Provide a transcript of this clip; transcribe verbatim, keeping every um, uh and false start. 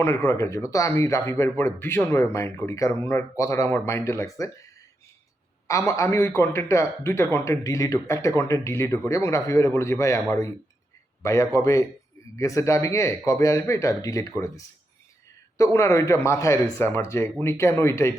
মনের খোরাকের জন্য। তো আমি রাফি ভাইয়ের উপরে ভীষণভাবে মাইন্ড করি, কারণ ওনার কথাটা আমার মাইন্ডে লাগছে। আমার আমি ওই কন্টেন্টটা, দুইটা কন্টেন্ট ডিলিটও, একটা কন্টেন্ট ডিলিটও করি এবং রাফি ভাইরে বলি যে ভাই আমার ওই ভাইয়া কবে গেছে ডাবিংয়ে, কবে আসবে, এটা আমি ডিলিট করে দিছি। তো ওনার ওইটা মাথায় রয়েছে আমার যে উনি কেন এই টাইপের।